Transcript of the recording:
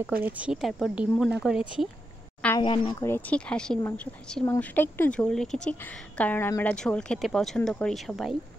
করেছি, তারপর ডিম ভুনা করেছি, আর রান্না করেছি খাসির মাংস। খাসির মাংসটা একটু ঝোল রেখেছি, কারণ আমরা ঝোল খেতে পছন্দ করি সবাই।